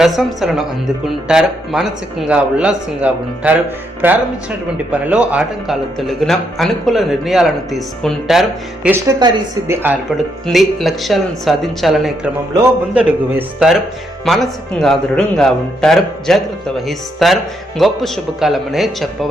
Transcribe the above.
ప్రశంసలను అందుకుంటారు. మానసికంగా ఉల్లాసంగా ఉంటారు. ప్రారంభించినటువంటి పనిలో ఆటంకాలు తొలగిన అనుకూల నిర్ణయాలను తీసుకుంటారు. ఇష్టకార్య సిద్ధి ఏర్పడుతుంది. లక్ష్యాలను సాధించాలనే క్రమంలో ముందడుగు వేస్తారు. మానసికంగా దృఢంగా ఉంటారు. జాగ్రత్త వహిస్తారు. గొప్ప శుభకాలమనే చెప్పవచ్చు.